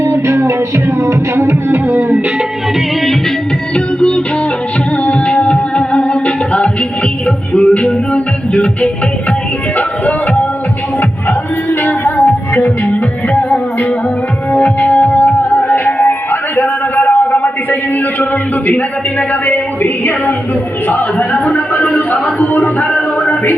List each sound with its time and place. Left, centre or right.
0.0 s music: right
1.9 s music: right
2.7 s music: centre
3.8 s music: centre
19.3 s music: left
22.1 s speech: left
23.2 s music: left